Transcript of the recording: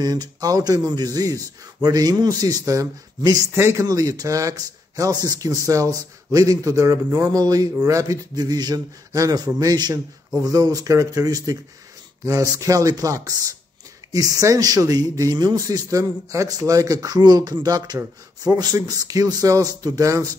Autoimmune disease where the immune system mistakenly attacks healthy skin cells, leading to their abnormally rapid division and a formation of those characteristic scaly plaques. Essentially, the immune system acts like a cruel conductor, forcing skin cells to dance.